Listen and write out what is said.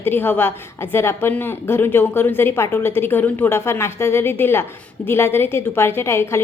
तरी हवा. जर आपण घरून जेवण करून जरी पाठवलं तरी घरून थोडाफार नाश्ता जरी दिला दिला तरी ते दुपारच्या खाली.